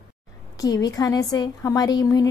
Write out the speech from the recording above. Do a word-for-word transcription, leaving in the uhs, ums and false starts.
Kiwi खाने से हमारी इम्यूनिटी।